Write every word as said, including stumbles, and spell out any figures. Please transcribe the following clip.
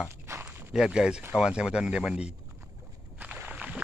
Lihat guys, kawan saya macam mana dia mandi.